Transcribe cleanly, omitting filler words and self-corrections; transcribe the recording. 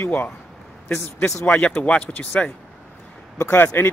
You are. This is why you have to watch what you say. Because any